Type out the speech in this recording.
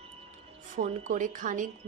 Phone করে খানিক।